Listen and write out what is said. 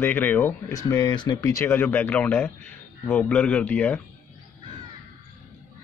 देख रहे हो इसमें इसने पीछे का जो बैकग्राउंड है वो ब्लर कर दिया है।